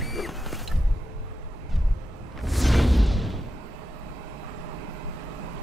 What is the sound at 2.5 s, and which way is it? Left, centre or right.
Music, centre.